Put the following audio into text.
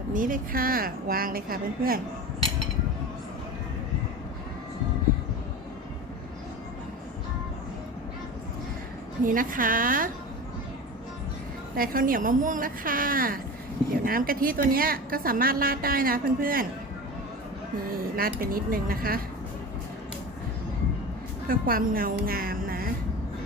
แบบนี้เลยค่ะ วางเลยค่ะเพื่อนๆ นี่นะคะ ได้ข้าวเหนียวมะม่วงแล้วค่ะ เดี๋ยวน้ำกะทิตัวนี้ก็สามารถราดได้นะเพื่อนๆ นี่ราดไปนิดนึงนะคะ เพื่อความเงางามนะ